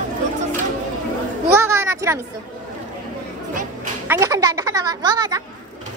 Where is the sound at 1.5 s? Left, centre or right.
Centre.